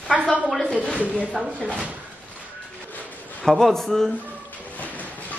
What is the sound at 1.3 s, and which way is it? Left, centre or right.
Speech, right.